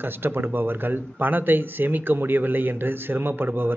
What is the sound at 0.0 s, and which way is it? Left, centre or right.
Speech, right.